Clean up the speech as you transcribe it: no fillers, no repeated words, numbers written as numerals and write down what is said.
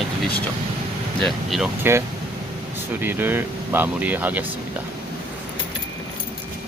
들리시죠? 네, 이렇게 수리를 마무리하겠습니다.